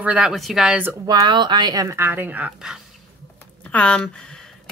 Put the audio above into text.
Over that with you guys while I am adding up.